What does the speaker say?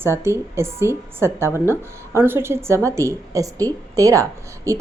जाती SC 57, अनुसूचित जमाती ST 13.